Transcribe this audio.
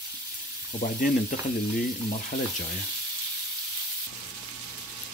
وبعدين ننتقل للمرحلة الجاية.